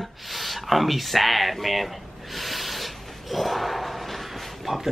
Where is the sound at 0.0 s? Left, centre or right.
Centre.